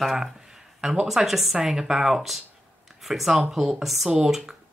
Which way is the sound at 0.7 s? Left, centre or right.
Centre.